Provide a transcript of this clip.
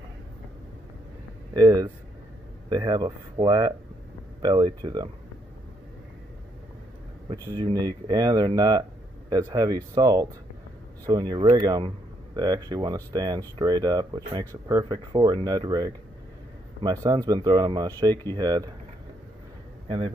Is they have a flat belly to them, which is unique, and they're not as heavy salt, so when you rig them, they actually want to stand straight up, which makes it perfect for a Ned rig. My son's been throwing them on a shaky head, and they've